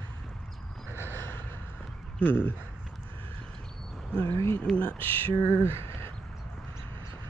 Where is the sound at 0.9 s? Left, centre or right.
Right.